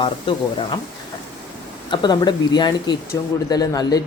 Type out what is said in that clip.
വറുത്ത് കോരണം. അപ്പോൾ നമ്മുടെ ബിരിയാണിക്ക് ഏറ്റവും കൂടുതൽ നല്ല